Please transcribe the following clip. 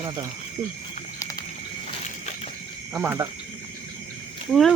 ആ വേണ്ട. നിങ്ങൾ.